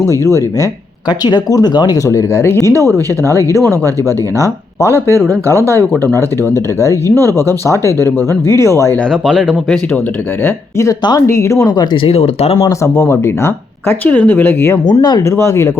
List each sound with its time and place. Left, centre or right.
0.0 s speech: left
1.2 s speech: left
1.7 s speech: left
2.0 s speech: left
4.9 s speech: right
5.5 s speech: left
9.2 s speech: centre
10.4 s speech: left
13.0 s speech: left
14.0 s speech: left
14.8 s speech: left
15.4 s speech: left